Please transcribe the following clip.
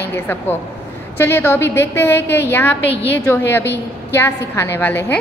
सबको। चलिए तो अभी देखते हैं कि यहाँ पे ये जो है अभी क्या सिखाने वाले हैं।